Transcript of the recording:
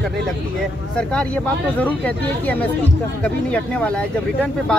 करने लगती है। सरकार ये बात तो ज़रूर कहती है कि एमएसपी कभी नहीं हटने वाला है। जब रिटर्न पे बात